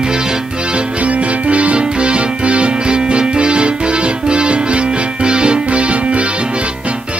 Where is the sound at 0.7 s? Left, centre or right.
Right.